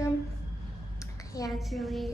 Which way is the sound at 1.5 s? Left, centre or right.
Centre.